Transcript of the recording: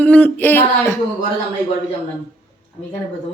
এই না, আমি ঘরে যাম না, এই ঘরে যাম না, আমি এখানে।